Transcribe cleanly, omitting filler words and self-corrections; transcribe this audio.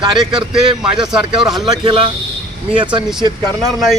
कार्यकर्ते माझ्यासारख्यावर हल्ला केला, मी याचा निषेध करणार नाही.